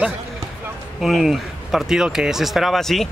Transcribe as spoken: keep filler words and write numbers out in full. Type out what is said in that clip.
Un partido que se esperaba así.